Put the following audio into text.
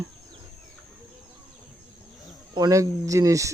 অনেক জিনিস।